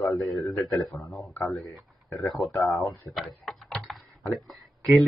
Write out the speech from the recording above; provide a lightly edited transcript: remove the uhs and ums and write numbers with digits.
Al del teléfono, ¿no? Un cable RJ11 parece, ¿vale? ¿Qué